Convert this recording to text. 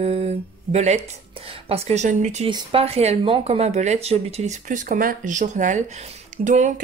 bullet parce que je ne l'utilise pas réellement comme un bullet, je l'utilise plus comme un journal. Donc